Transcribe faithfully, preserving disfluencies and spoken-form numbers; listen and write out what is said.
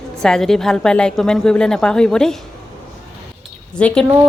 চাই যদি ভাল পায়, লাইক, কমেণ্ট কৰিবলৈ নাপাহৰিব দেই। যিকোনো।